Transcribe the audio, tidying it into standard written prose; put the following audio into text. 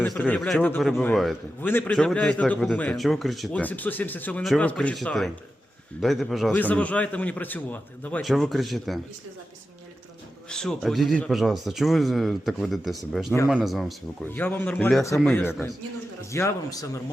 Не пред'являєте Чого ви документи. перебиваєте? Ви не Чого ви пред'являєте так ведете? документи. Чого ви кричите? От 777 Чого ви наказ, кричите? почитайте. Ви Дайте, пожалуйста, мені. заважаєте мені працювати. Давайте. Чого ви кричите? Если запись у меня электронная была. Все, Одійдіть, пожалуйста, чого ви так ведете себе? Я ж нормально з вами спілкуюсь. Я вам нормально все Или я хамив пояснив. якось? Не нужно. Я вам все нормально.